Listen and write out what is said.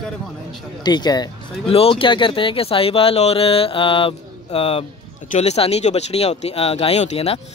ठीक है। लोग क्या करते हैं कि साहिवाल और चोलिस्तानी जो बछड़ियाँ होती, गायें होती हैं ना,